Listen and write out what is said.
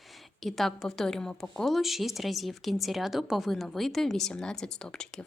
І так повторюємо по колу 6 разів. В кінці ряду повинно вийти 18 стовпчиків.